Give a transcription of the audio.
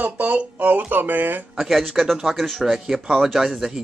Up, folk? Oh, what's up, man? Okay, I just got done talking to Shrek. He apologizes that he